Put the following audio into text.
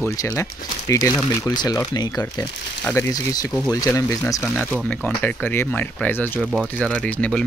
Wholesale है, retail हम बिल्कुल सेल आउट नहीं करते। अगर किसी किसी को होलसेल में बिजनेस करना है तो हमें कांटेक्ट करिए। प्राइसेस जो है बहुत ही ज़्यादा रीजनेबल।